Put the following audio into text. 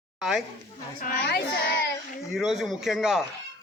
Hi. ఈరోజు ముఖ్యంగా